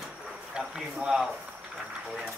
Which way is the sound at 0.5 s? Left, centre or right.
Centre.